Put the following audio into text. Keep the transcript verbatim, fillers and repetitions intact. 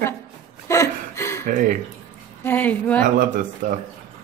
Hey. Hey, what? I love this stuff.